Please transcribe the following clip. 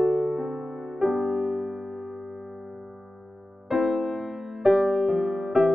(no speech)